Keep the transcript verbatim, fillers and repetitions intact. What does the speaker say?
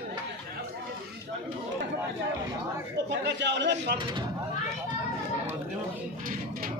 पक्का चावल।